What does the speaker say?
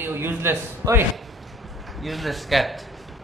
Useless. Oi, useless cat.